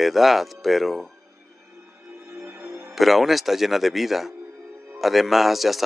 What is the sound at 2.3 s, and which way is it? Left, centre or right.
Music, right.